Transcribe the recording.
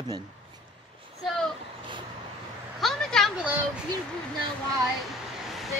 So, comment down below if you know why.